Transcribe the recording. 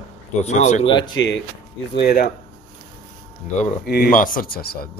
To si Malo drugačije izgleda. Dobro, ima srce sad.